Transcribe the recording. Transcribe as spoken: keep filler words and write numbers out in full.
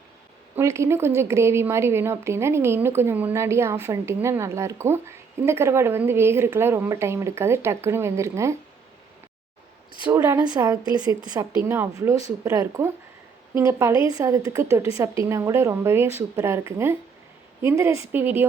உங்களுக்கு இன்னும் கொஞ்சம் கிரேவி மாதிரி வேணும் அப்படின்னா நீங்கள் இன்னும் கொஞ்சம் முன்னாடியே ஆஃப் பண்ணிட்டிங்கன்னா நல்லாயிருக்கும். இந்த கருவாடு வந்து வேகிறதுக்கெல்லாம் ரொம்ப டைம் எடுக்காது, டக்குன்னு வெந்துருங்க. சூடான சாதத்தில் சேர்த்து சாப்பிட்டிங்கன்னா அவ்வளோ சூப்பராக இருக்கும். நீங்கள் பழைய சாதத்துக்கு தொட்டு சாப்பிட்டிங்கன்னா கூட ரொம்பவே சூப்பராக இருக்குங்க. இந்த ரெசிபி வீடியோ.